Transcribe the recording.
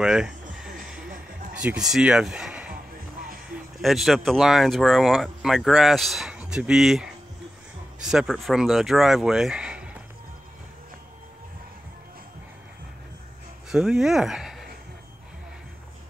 As you can see, I've edged up the lines where I want my grass to be separate from the driveway. So yeah.